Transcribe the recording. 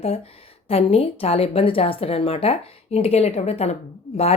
తన్ని చాలా ఇబ్బంది చేస్తాడనమాట. ఇంటికి వెళ్ళేటప్పుడు తన భార్య.